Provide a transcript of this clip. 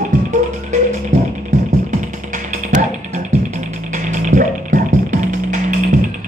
(no speech)